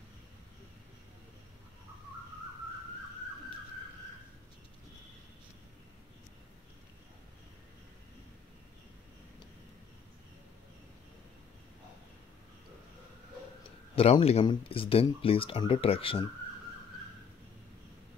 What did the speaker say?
The round ligament is then placed under traction.